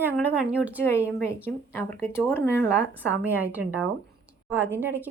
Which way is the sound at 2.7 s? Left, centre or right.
Centre.